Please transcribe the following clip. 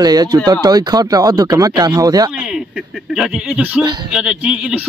Lè chủ tao trôi khó cho được cái mắt can hậu thế. Giờ thì ít số, giờ thì chỉ ít.